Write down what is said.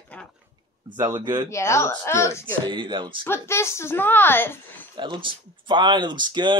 Does that look good? Yeah, that looks good. See, that looks good. But this is not. That looks fine. It looks good.